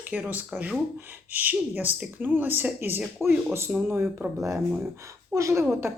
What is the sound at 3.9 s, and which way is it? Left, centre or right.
Speech, right.